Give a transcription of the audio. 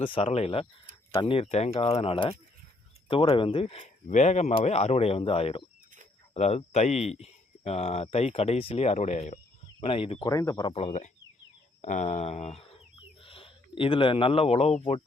சரளையில் தண்ணீர் தேங்காதனால துவரை வந்து வேகமாகவே அறுவடை வந்து ஆயிரும். அதாவது தை கடைசிலேயே அறுவடை ஆயிரும். ஏன்னா இது குறைந்த பரப்பளவு தான். இதில் நல்ல உழவு போட்டு.